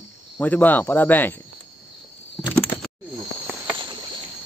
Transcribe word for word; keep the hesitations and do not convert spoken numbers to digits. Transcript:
Muito bom, parabéns.